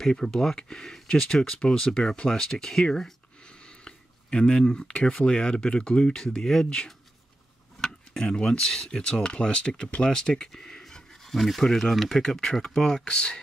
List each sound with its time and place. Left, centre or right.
0.0 s speech: centre
3.8 s a sound: centre
5.2 s speech: centre